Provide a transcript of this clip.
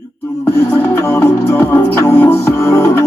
І тобі цікаво так, в чому серед.